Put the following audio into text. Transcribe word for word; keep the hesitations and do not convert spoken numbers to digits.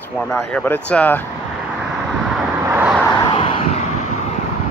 It's warm out here, but it's uh.